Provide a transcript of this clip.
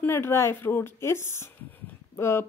अपने dry fruit इस।